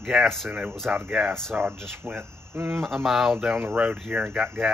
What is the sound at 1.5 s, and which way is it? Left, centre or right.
Speech, right.